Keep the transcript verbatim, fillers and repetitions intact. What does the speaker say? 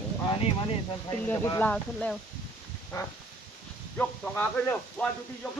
มานี่มานี่ท่าน เป็นเรื่องอีกราวขึ้นแล้ว ยกสองขาขึ้นเร็ว one two three ยก.